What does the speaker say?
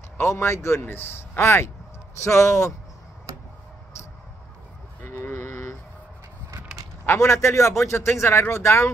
Oh my goodness. All right. So I'm going to tell you a bunch of things that I wrote down.